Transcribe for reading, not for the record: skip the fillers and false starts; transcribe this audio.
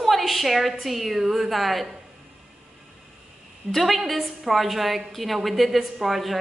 Want to share to you that doing this project, you know, we did this project.